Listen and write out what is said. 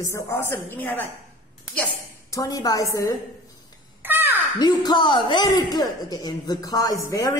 So awesome. Give me a high five. Yes. Tony buys a car. New car. Very good. Okay, and the car is very